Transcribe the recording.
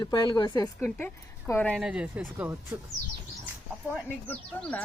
ఉల్లిపాయలు కోసేసుకుంటే కూర అయినా చేసేసుకోవచ్చు. అప్పో నీకు గుర్తుందా?